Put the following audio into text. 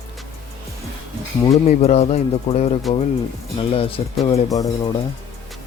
முழுமை பெறாத இந்த குடைவரை கோவில் நல்ல சிற்ப வேலைப்பாடுகளோட.